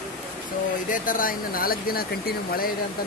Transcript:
So ಇದೇ ಥರ ಇನ್ನು 4 ದಿನ ಕಂಟಿನ್ಯೂ ಮಳೆ ಇದೆ ಅಂತ.